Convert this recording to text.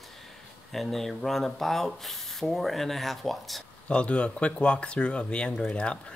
And they run about 4.5 watts. I'll do a quick walkthrough of the Android app.